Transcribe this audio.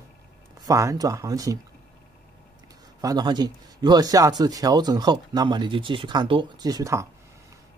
反转行情，反转行情。如果下次调整后，那么你就继续看多，继续躺。